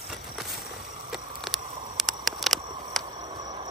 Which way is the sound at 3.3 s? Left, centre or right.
Centre.